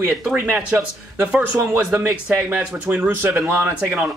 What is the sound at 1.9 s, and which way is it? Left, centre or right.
Speech, right.